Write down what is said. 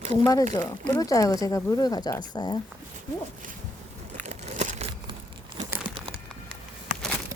목마르죠? 그럴 줄 알고 제가 물을 가져왔어요.